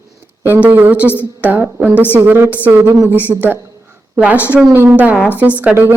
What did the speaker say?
ಎಂದು ಯೋಚಿಸುತ್ತಾ ಒಂದು ಸಿಗರೇಟ್ ಸೇದಿ ಮುಗಿಸಿದ. ವಾಶ್ ರೂಂನಿಂದ ಆಫೀಸ್ ಕಡೆಗೆ.